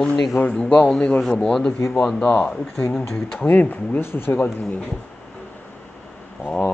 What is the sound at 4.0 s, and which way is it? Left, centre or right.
Speech, left.